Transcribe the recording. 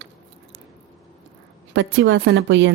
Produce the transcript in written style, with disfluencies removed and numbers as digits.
పచ్చి వాసన పోయే.